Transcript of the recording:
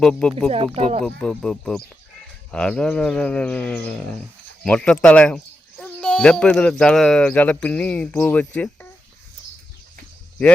மொட்டை தலை. இதெப்போ இதில் ஜடை பின்னி பூ வச்சு.